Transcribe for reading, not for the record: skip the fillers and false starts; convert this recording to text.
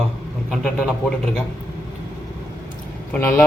ஒரு கண்டென்ட்டாக நான் போட்டுட்ருக்கேன். இப்போ நல்லா.